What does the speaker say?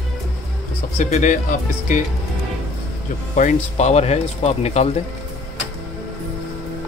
तो सबसे पहले आप इसके जो पॉइंट्स पावर है इसको आप निकाल दें।